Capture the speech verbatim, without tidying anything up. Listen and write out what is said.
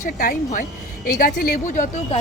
Time হয়। এই গাছে লেবু যত।